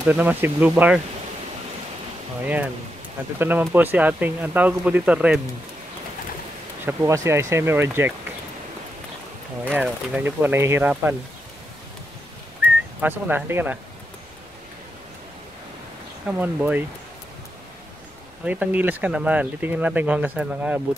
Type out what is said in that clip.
Ito naman si Blue Bar. O, ayan. At ito naman po si ating, ang tawag ko po dito, Red. Siya po kasi ay semi-reject. O, ayan. Tingnan nyo po, nahihirapan. Pasok na, hindi ka na. Come on, boy. Pakitang gilas ka naman. Titingnan natin kung hanggang saan nakaabot.